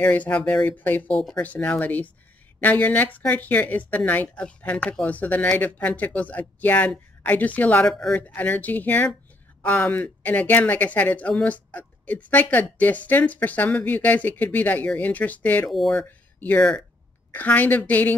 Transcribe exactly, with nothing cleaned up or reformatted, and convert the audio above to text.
Aries have very playful personalities. Now, your next card here is the Knight of Pentacles. So the Knight of Pentacles, again, I do see a lot of earth energy here. Um, and again, like I said, it's almost, it's like a distance. For some of you guys, it could be that you're interested or you're kind of dating.